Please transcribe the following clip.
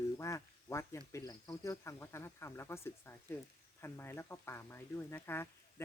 ว่าวัดยังเป็นแหล่งท่องเที่ยวทางวัฒนธรรมแล้วก็ศึกษาเชิงพันไม้แล้วก็ป่าไม้ด้วยนะคะ